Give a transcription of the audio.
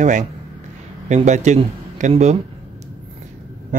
Các bạn, gân ba chân, cánh bướm.